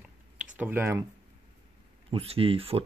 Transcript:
Вставляємо у свій.